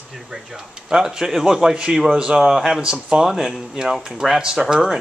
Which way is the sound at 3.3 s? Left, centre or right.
Centre.